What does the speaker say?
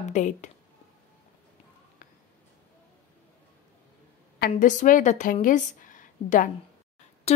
Update. And this way the thing is done. To